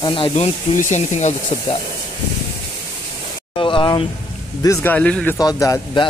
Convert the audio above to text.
And I don't really see anything else except that. So this guy literally thought that that